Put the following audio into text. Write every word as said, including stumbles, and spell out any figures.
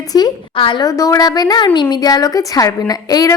আলো দৌড়াবে না আর মিমিদি আলোকে ছাড়বে না, এই।